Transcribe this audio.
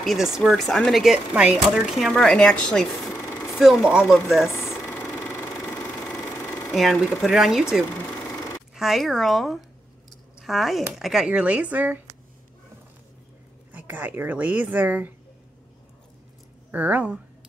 This works. I'm going to get my other camera and actually film all of this. And we could put it on YouTube. Hi, Earl. Hi. I got your laser. I got your laser. Earl.